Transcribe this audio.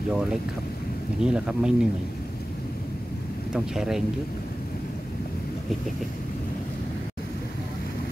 ยอเล็กครับ อย่างนี้แหละครับไม่เหนื่อย ไม่ต้องใช้แรงเยอะ